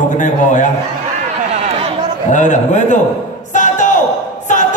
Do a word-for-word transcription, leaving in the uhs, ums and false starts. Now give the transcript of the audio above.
Kena ke bawah ya. Ya udah, gue itu. Satu, satu.